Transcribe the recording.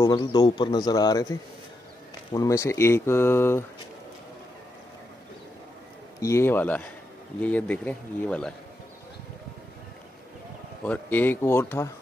मतलब दो ऊपर नज़र आ रहे थे, उनमें से एक ये वाला है, ये देख रहे हैं, ये वाला है, और एक और था।